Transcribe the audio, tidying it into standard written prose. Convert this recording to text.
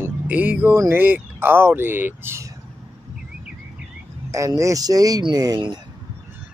Eagle Nick Auditz. And this evening,